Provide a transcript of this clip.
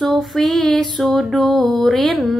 Fi sudurin.